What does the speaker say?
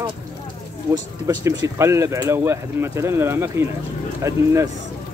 واش باش تمشي تقلب على واحد مثلا راه ما كايناش. هاد الناس.